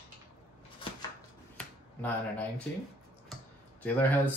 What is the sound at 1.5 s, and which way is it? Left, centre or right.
Finger snapping, centre.